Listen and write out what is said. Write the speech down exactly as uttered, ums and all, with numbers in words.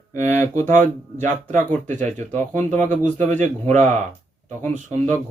কোথাও যাত্রা করতে চাইছো, তখন তোমাকে বুঝতে হবে যে ঘোড়া, তখন সন্ধ্যক।